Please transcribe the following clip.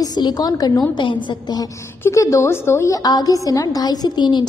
Silicon condom पहन सकते हैं, क्योंकि दोस्तों ये आगे से ना 2.5 से 3 इंच।